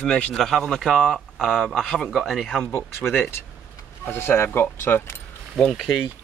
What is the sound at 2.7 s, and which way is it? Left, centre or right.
Speech, left.